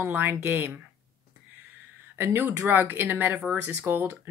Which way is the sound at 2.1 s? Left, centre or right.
Right.